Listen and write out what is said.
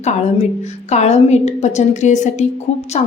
काळं मीठ. काळं मीठ पचनक्रियेसाठी खूप चांगलं.